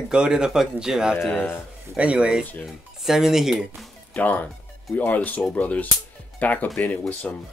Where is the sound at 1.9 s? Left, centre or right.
Right.